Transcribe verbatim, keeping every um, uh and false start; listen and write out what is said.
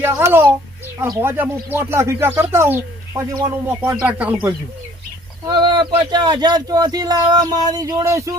હાલો, અને હોજે હું પાંચ લાખ રૂપિયા કરતા હું, પછી ઓનું હું કોન્ટ્રાક્ટ ચાલુ કરી દઉં. હવે પચાસ હજાર ચોથી લાવવા? મારી જોડે શું?